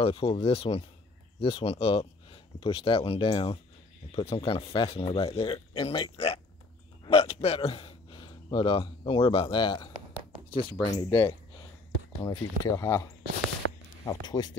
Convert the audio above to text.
Probably pull this one up and push that one down and put some kind of fastener back there and make that much better. But don't worry about that. It's just a brand new deck. I don't know if you can tell how twisted.